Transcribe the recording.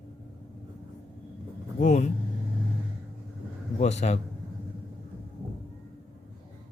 গুণ গসাগু।